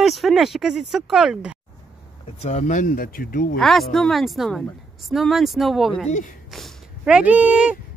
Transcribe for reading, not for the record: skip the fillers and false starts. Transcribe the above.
It's finished because it's so cold. It's a man that you do with. Ah, snowman, snowman. Snowman, snow woman. Ready? Ready?